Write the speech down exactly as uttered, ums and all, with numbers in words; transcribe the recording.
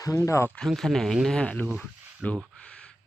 ทั้งดอกทั้งแขนงนะฮะ ดูดู